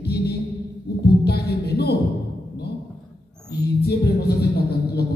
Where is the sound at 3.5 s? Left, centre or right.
Left.